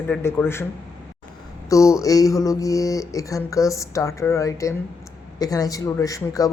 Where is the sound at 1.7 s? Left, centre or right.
Centre.